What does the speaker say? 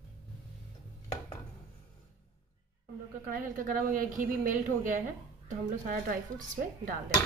हम लोग का कढ़ाई हल्का गर्म हो गया है, घी भी मेल्ट हो गया है, तो हम लोग सारा ड्राई फ्रूट्स इसमें डाल देंगे।